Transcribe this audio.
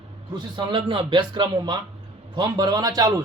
કૃષિ સંલગ્ન અભ્યાસક્રમોમાં ફોર્મ ભરવાના ચાલુ.